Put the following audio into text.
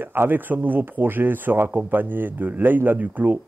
Avec son nouveau projet, sera accompagné de Leïla Duclos.